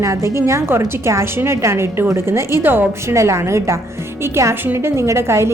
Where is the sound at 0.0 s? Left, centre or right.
Right.